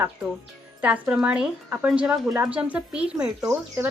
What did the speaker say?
लागतो. त्याचप्रमाणे आपण जेव्हा गुलाबजामचं पीठ मिळतो तेव्हा.